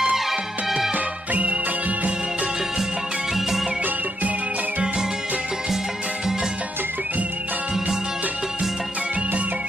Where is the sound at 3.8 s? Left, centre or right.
Right.